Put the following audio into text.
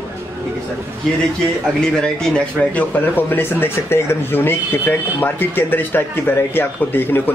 ठीक है सर, ये देखिए अगली variety, next variety और कलर कॉम्बिनेशन देख सकते हैं, एकदम unique different. Market के अंदर इस टाइप की वैरायटी आपको देखने को।